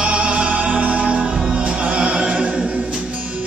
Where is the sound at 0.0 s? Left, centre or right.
Right.